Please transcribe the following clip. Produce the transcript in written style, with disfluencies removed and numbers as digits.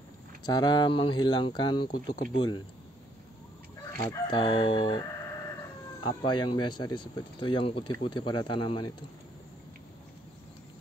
Cara menghilangkan kutu kebul atau apa yang biasa disebut itu yang putih-putih pada tanaman itu.